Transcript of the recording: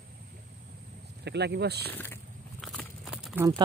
Strike lagi bos. Mantap.